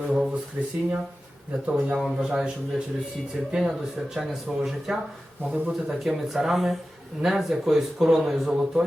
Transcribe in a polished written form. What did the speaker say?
Його Воскресіння. Для того я вам бажаю, щоб ви через всі терпіння, досвідчення свого життя могли бути такими царами, не з якоюсь короною золотою.